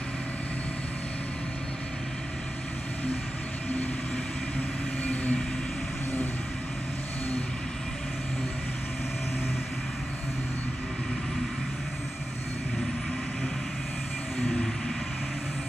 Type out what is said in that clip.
(no speech)